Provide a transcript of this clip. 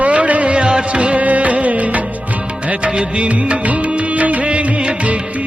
পড়ে আছে। একদিন ঘুম ভেঙে দেখি।